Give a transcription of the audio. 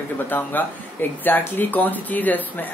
करके बताऊंगा एग्जैक्टली कौन सी चीज़ है इसमें।